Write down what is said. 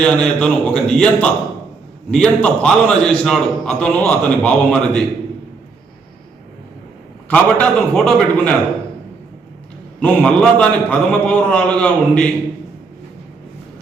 అనే తను ఒక నియంత పాలన చేసినాడు అతను, అతని బావమరిది. కాబట్టి అతను ఫోటో పెట్టుకున్నారు. నువ్వు మళ్ళా దాన్ని ప్రథమ పౌరురాలుగా ఉండి.